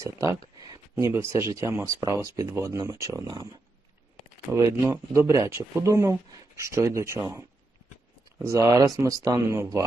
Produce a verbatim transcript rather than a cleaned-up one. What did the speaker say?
Так, ніби все життя мав справу з підводними човнами. Видно, добряче подумав, що й до чого. Зараз ми станемо.